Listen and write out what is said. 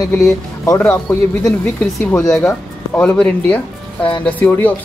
के लिए ऑर्डर आपको ये with in week receive हो जाएगा all over India and COD।